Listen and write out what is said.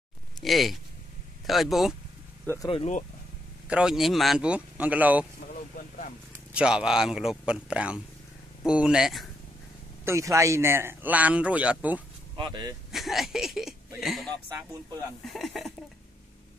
អេធ្វើឲ្យពូ លក់ក្រូចលក់ ក្រូចនេះប៉ុន្មានពូ1គីឡូ 1គីឡូ1500 ចប់ហើយ1គីឡូ1500ពូណែទុយថ្លៃណែឡានរួចអត់ពូ? អត់ទេបើយកទៅដល់ផ្សារ4000។